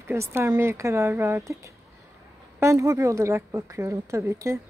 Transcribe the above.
Göstermeye karar verdik. Ben hobi olarak bakıyorum tabii ki.